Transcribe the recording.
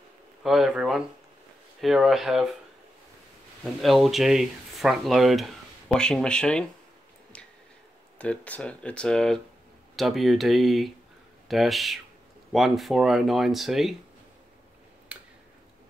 Hi everyone, here I have an LG front load washing machine. That it's a WD-1409C.